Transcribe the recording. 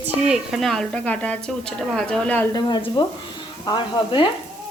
এখানে আলুটা কাটা আছে, উচ্ছেটা ভাজা হলে আলুটা ভাজবো, আর হবে।